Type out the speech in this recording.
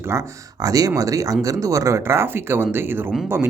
அதே மாதிரி அங்கேருந்து வர்ற டிராஃபிக்கை வந்து இது ரொம்ப.